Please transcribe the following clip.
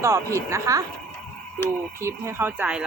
ต่อผิดนะคะ ดูคลิปให้เข้าใจ